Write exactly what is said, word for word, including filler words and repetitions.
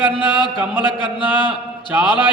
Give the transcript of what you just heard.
కన్నా కమ్మల కన్నా చాలా.